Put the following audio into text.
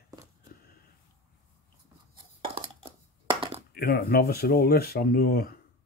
You know, novice at all this. I'm no.